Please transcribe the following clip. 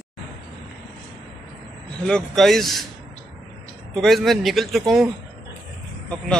Hello guys, तो guys मैं निकल चुका हूँ अपना।